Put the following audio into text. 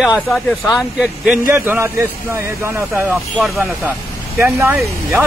आसा ते सामके डेंजर झोनांतले हे जावन आसा, स्पॉट जावन आसा. तेन्ना ह्या.